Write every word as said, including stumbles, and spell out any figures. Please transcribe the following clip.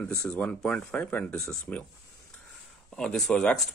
This is one point five and this is mu. Uh, this was asked.